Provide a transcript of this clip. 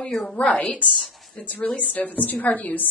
You're right. It's really stiff. It's too hard to use.